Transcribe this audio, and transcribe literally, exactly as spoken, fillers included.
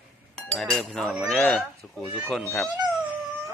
มาเด้อพี่น้องมาเด้อสุขูสุขคนครับ